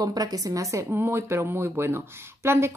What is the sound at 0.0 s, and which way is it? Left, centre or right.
Speech, right.